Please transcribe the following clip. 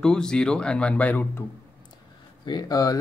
2, 0 and 1 by root 2. Okay,